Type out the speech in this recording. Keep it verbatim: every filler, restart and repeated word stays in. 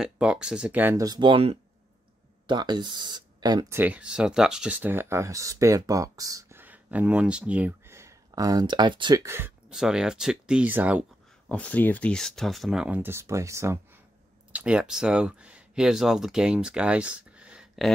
Boxes again. There's one that is empty, so that's just a, a spare box, and one's new. And I've took, sorry, I've took these out of three of these to have them out on display. So, yep, so here's all the games, guys.